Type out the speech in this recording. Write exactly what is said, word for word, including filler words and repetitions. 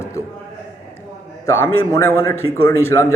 তো তা আমি মনে মনে ঠিক করে নিয়েছিলাম যে।